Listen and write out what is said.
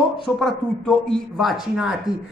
Soprattutto i vaccinati.